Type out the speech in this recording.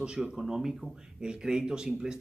Socioeconómico, el crédito simple.